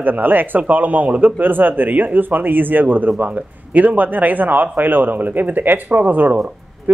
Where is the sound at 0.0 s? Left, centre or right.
Right.